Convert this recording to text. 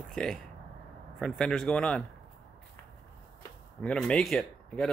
Okay, front fender's going on. I'm gonna make it. I got